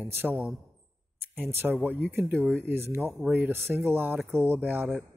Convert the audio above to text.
And so on. And so what you can do is not read a single article about it.